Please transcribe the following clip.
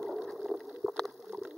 (no speech)